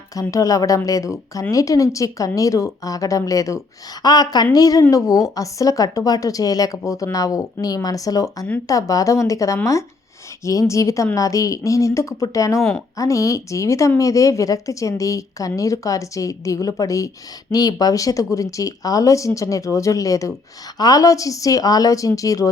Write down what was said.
Control అవ్వడం లేదు. కన్నీటి నుంచి కన్నీరు ఆగడం లేదు. ఆ కన్నీరును నువ్వు అస్సలు కట్టుబాటు చేయలేకపోతున్నావు. నీ మనసులో అంత బాధ ఉంది కదమ్మా. ఏం జీవితం నాది, నేనెందుకు పుట్టాను అని జీవితం మీదే విరక్తి చెంది కన్నీరు కార్చి దిగులు పడి నీ భవిష్యత్తు గురించి ఆలోచించని రోజులు లేదు. ఆలోచించి ఆలోచించి.